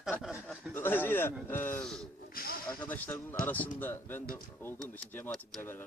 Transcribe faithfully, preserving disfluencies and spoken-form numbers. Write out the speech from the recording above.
Dolayısıyla e, arkadaşlarımın arasında ben de olduğum için cemaatimle beraber.